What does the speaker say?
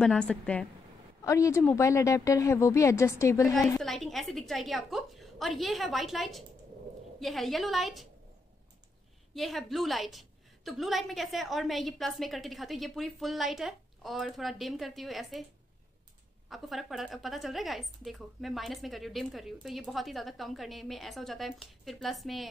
बना सकते हैं। और ये जो मोबाइल अडेप्टर है वो भी एडजस्टेबल है। तो लाइटिंग ऐसे दिख जाएगी आपको। और ये है व्हाइट लाइट, ये है येलो लाइट, ये है ब्लू लाइट। तो ब्लू लाइट में कैसे है, और मैं ये प्लस में करके दिखाती हूँ। ये पूरी फुल लाइट है और थोड़ा डिम करती हूँ ऐसे, आपको फर्क पता चल रहा है गाइस? देखो मैं माइनस में कर रही हूँ, डिम कर रही हूँ, तो ये बहुत ही ज़्यादा कम करने में ऐसा हो जाता है। फिर प्लस में।